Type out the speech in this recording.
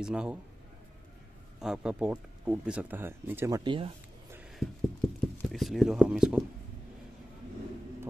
ना हो, आपका पॉट टूट भी सकता है। नीचे मट्टी है, इसलिए जो हम इसको।